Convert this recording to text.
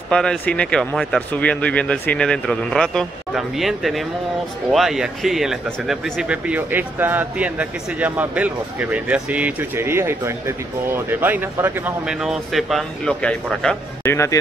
Para el cine, que vamos a estar subiendo y viendo el cine dentro de un rato. También tenemos, o hay aquí en la estación de Príncipe Pío, esta tienda que se llama Belros, que vende así chucherías y todo este tipo de vainas para que más o menos sepan lo que hay por acá. Hay una tienda